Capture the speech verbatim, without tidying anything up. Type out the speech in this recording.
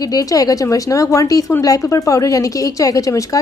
डेढ़ चाय का चम्मच नमक, one teaspoon black pepper powder यानी कि एक चाय का चम्मच।